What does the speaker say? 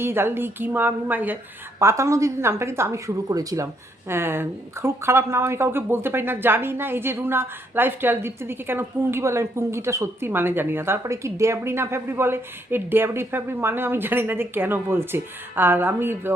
দাল্লি, কিমা মিমা। পাতানো দিদির নামটা কিন্তু আমি শুরু করেছিলাম। খুব খারাপ নাম, আমি কাউকে বলতে পারি না, জানি না। এই যে রুনা লাইফস্টাইল দীপ্তিদিকে কেন পুঙ্গি বলে, আমি পুঙ্গিটা সত্যি মানে জানি না। তারপরে কি ড্যাবড়ি না ফ্যাবড়ি বলে, এই ড্যাবড়ি ফ্যাবড়ি মানে আমি জানি না যে কেন বলছে। আর আমি